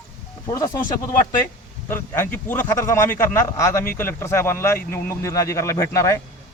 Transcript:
थोडंसं संशयास्पद वाटतंय. तर यांची पूर्ण खातरजमा आम्ही करणार. आज आम्ही कलेक्टर साहेबांना, निवडणूक निर्णय अधिकाऱ्याला भेटणार आहे.